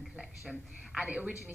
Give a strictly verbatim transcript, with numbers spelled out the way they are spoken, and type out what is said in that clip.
Collection, and it originally